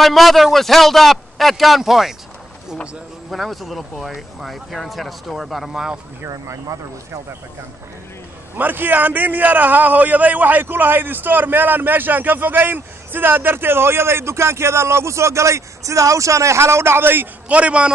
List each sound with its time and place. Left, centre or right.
0.0 s a man's voice: centre
3.3 s a man's voice: centre
6.2 s speech: right
8.5 s a man's voice: right
17.5 s a man's voice: right